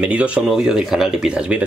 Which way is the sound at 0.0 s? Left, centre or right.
Centre.